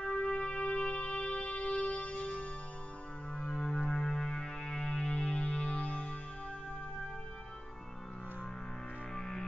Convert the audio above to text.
(no speech)